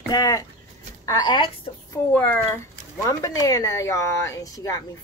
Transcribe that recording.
That I asked for one banana, y'all, and she got me